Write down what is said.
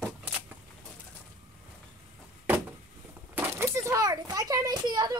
This is hard. If I can't make the other